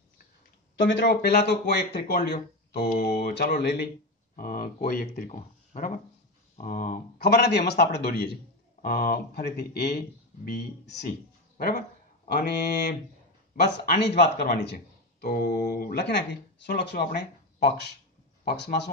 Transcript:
તો મિત્રો, પહેલા તો કોઈ એક ત્રિકોણ લ્યો. તો ચાલો લઈ લઈ કોઈ એક ત્રિકોણ, બરાબર? ખબર નથી, મસ્ત આપણે દોરીએ છીએ. ફરીથી ABC, બરાબર? અને બસ આની જ વાત કરવાની છે, તો લખી નાખી. શું લખશું આપણે? પક્ષ. પક્ષમાં શું?